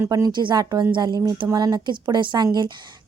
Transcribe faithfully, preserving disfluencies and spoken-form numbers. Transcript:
लहानपणीचीच आठवण झाली. मी तुम्हाला नक्कीच पुढे सांगेल.